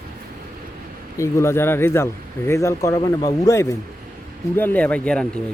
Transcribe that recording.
এইগুলো যারা রেজাল্ট করাবেন বা উড়াইবেন, উড়ালে ভাই গ্যারান্টি ভাই।